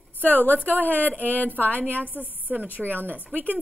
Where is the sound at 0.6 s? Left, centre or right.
Right.